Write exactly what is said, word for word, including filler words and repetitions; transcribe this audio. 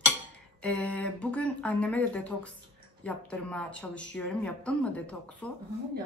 Ee, bugün anneme de detoks yaptırmaya çalışıyorum. Yaptın mı detoksu?